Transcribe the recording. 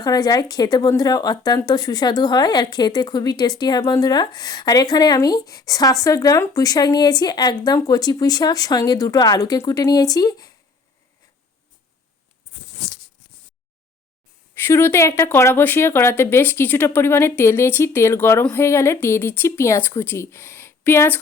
করা যায়। খেতে বন্ধুরা অত্যন্ত সুস্বাদু হয় আর খেতে খুবই টেস্টি হয় বন্ধুরা। আর এখানে আমি 700 গ্রাম পুঁইশাক নিয়েছি, একদম কচি পুঁইশাক, সঙ্গে দুটো আলুকে কুটে নিয়েছি। শুরুতে একটা কড়া বসিয়ে কড়াতে বেশ কিছুটা পরিমাণে তেল দিয়েছি। তেল গরম হয়ে গেলে দিয়ে দিচ্ছি পেঁয়াজ কুচি। পেঁয়াজ।